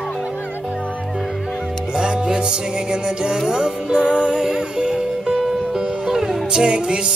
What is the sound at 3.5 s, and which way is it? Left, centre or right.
Music, right.